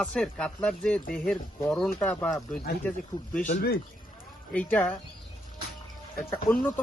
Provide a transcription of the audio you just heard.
মাছের কাতলার যে দেহের গড়নটা বা বৃদ্ধিটা যে খুব বেশি, এইটা একটা অন্যতম।